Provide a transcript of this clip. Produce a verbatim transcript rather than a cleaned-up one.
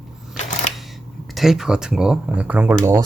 테이프 같은 거, 예, 그런 걸 넣어서.